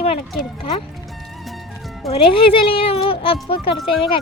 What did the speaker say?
മടക്കിയെടുക്കാം. ഒരേ സൈസ് അല്ലെങ്കിൽ നമ്മൾ അപ്പോൾ കുറച്ച് കഴിഞ്ഞാൽ.